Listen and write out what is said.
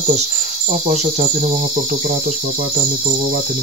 Apa sejatine wong ngebok 200 Bapak Adami Bawa wadene.